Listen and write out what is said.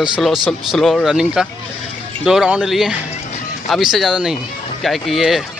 Slow slow running का 2 round लिए, अब इससे ज़्यादा नहीं, क्या है कि ये।